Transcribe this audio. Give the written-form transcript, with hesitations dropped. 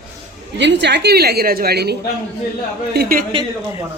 જેનું ચા કેવી લાગી રજવાડીની?